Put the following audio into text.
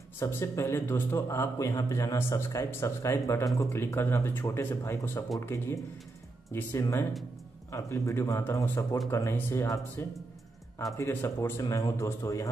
सबसे पहले दोस्तों आपको यहाँ पे जाना सब्सक्राइब बटन को क्लिक कर देना। अपने छोटे से भाई को सपोर्ट कीजिए, जिससे मैं आपके लिए वीडियो बनाता रहूँगा। सपोर्ट करने ही से आपसे, आप ही के सपोर्ट से मैं हूँ दोस्तों। यहाँ।